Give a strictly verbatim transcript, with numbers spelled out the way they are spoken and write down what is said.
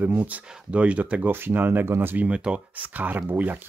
Móc dojść do tego finalnego, nazwijmy to, skarbu, jaki